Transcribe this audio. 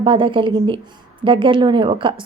బాధ కలిగింది. దగ్గరలోనే ఒక.